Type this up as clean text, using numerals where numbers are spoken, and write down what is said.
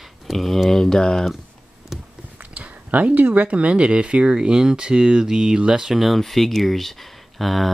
And I do recommend it if you're into the lesser known figures.